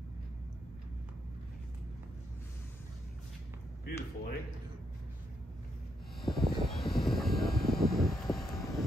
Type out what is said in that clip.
Beautiful, eh?